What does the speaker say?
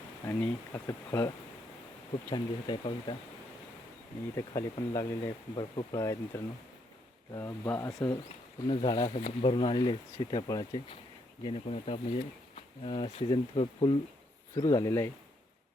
आणि असं फळं खूप छान दिसत आहे, पाहू शकता. आणि इथं खाली पण लागलेले आहे, भरपूर फळं आहेत मित्रांनो. तर असं पूर्ण झाडं असं भरून आलेले आहेत सीताफळाचे, जेणेकरून आता म्हणजे सीझन फुल सुरू झालेलं आहे.